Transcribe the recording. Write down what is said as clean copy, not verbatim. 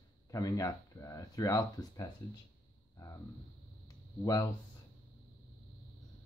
coming up throughout this passage. Wealth,